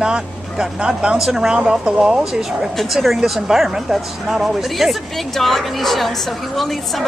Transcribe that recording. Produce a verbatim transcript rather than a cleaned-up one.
Not got not bouncing around off the walls. He's considering this environment. That's not always the case. But he is a big dog and he's young, so he will need somebody.